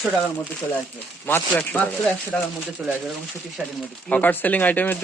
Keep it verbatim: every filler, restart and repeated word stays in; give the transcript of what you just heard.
একশো টাকার মধ্যে চলে আসবে। মাত্র একশো। মাত্র একশো টাকার মধ্যে চলে আসবে এরকম সুতির শাড়ির মধ্যে। হকার সেলিং আইটেমের।